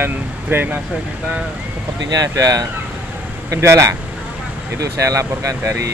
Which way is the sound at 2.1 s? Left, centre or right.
Right.